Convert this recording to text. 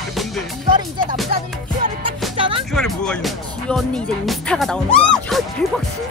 뭔데? 이거를 이제 남자들이 QR을 딱 찍잖아? QR에 뭐가 있는데? 지유 언니 이제 인스타가 나오는 거야. 야, 대박.